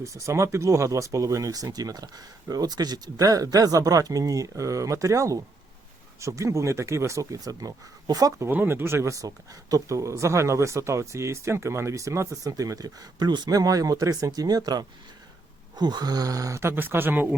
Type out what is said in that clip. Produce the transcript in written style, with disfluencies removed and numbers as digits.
Сама підлога 2,5 см. От скажіть, де забрати мені матеріалу, щоб він був не такий високий, це дно? По факту воно не дуже й високе. Тобто загальна висота цієї стінки в мене 18 см. Плюс ми маємо 3 см, фух, так би скажемо,